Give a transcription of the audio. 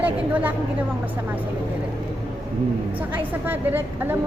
Direk, and wala akong ginawang masama sa'yo, Direk. Saka isa pa, Direk, alam mo,